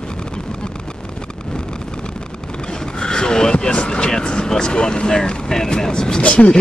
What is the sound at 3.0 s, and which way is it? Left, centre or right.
Speech, centre.